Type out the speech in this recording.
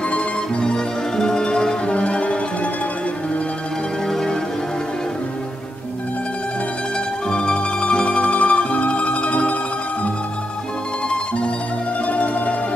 (no speech)